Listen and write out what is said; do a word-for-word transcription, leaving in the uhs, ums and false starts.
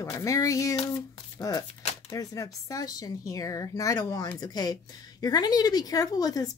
They want to marry you, but there's an obsession here. Knight of Wands, okay. You're going to need to be careful with this.